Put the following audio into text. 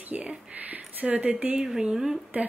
Yeah, so the D-ring.